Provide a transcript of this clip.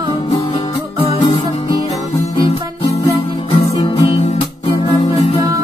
Iku ora sepiro dibanding sing ning jero dodo.